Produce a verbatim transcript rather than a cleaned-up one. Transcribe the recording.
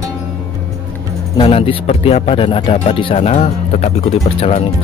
Nah, nanti seperti apa dan ada apa di sana, tetap ikuti perjalanan.